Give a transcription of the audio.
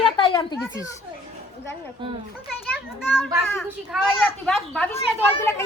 তাই আনতে গেছিস। বাসি খুশি খাওয়াইয়া তুই ভাবিস না জল।